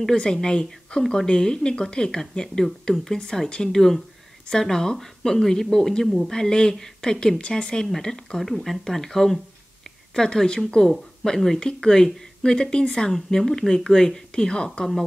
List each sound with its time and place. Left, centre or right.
0.2 s speech: left
6.3 s speech: centre
8.4 s speech: centre; by 13.1 s left
13.1 s speech: centre